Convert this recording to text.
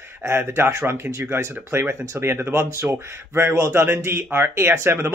The Dash rankings you guys had to play with until the end of the month. So very well done, Indy. Our ASM of the